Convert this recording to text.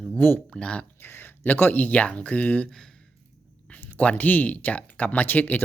วูบนะฮะ แล้วก็อีกอย่างคือ ก่อนที่จะกลับมาเช็คไอ